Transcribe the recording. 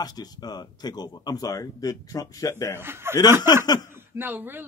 Hostage takeover. I'm sorry, the Trump shutdown. You know? No, really.